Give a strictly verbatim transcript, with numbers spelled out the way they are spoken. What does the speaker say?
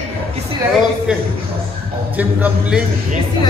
Okay, gym complete.